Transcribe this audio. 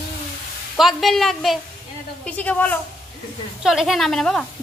কদবেল লাগবে পিসিকে বলো। চল এখানে নামে না বাবা।